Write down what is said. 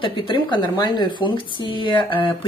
Та підтримка нормальної функції.